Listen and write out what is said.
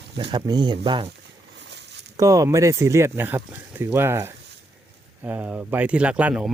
นะครับมีให้เห็นบ้าง ก็ไม่ได้ซีเรียสนะครับ ถือว่า ใบที่ลักลั่นออก